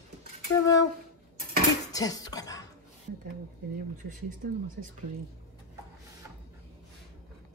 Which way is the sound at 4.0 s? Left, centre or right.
Right.